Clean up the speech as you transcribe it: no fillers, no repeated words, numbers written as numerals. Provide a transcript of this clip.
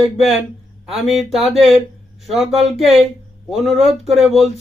দেখবেন। আমি তাদের সকলকে অনুরোধ করে বলছি।